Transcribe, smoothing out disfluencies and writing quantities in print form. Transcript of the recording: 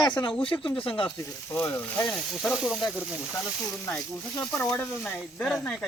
असं ना, ऊस एक तुमच्या संघ असतो इकडे. होय. आहे का नाही? उसाला सोडून काय करत नाही. उसाला सोडून नाही, उसाशिवाय परवडतच नाही, दरच नाही.